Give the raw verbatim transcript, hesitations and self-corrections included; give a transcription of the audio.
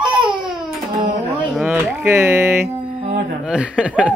Okay.